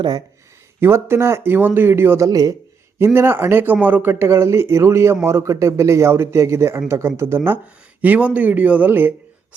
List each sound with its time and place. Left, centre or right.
0.8 s speech: right
2.2 s speech: right
3.0 s speech: right